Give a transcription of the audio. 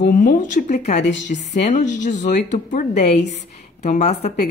Vou multiplicar este seno de 18 por 10. Então, basta pegar